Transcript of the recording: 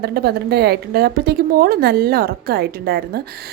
12, 12:30 ആയിട്ടുണ്ട്. അപ്പോഴത്തേക്ക് മോള് നല്ല ഉറക്കമായിട്ടുണ്ടായിരുന്നു.